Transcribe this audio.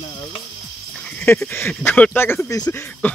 ଗୋଟାକ ପିସ୍।